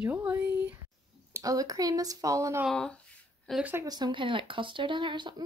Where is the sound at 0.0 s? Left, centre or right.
Right.